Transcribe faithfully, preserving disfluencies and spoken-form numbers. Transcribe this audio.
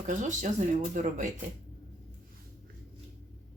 Покажу, що з ними буду робити.